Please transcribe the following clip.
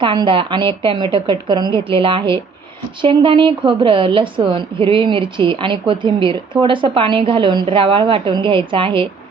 कांदा आणि एक टॅमॅटो कट करून घेतलेला आहे. शेंगदाणे, खोबरं, लसूण, हिरवी मिरची आणि कोथिंबीर थोडंसं पाणी घालून रवाळ वाटून घ्यायचं आहे.